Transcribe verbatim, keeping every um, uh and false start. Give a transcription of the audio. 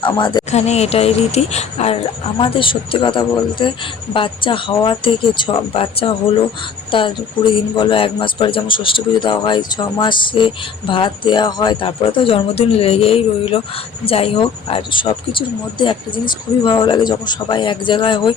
আমাদের এখানে এটাই রীতি। আর আমাদের সত্যি কথা বলতে বাচ্চা হওয়া থেকে ছ বাচ্চা হলো তার কুড়ি দিন বলো, এক মাস পরে যেমন ষষ্ঠী পুজো দেওয়া হয়, ছ মাসে ভাত দেওয়া হয়, তারপরে তো জন্মদিন লেগেই রইলো। যাই হোক, আর সব কিছুর মধ্যে একটা জিনিস খুবই ভালো লাগে, যখন সবাই এক জায়গায় হই।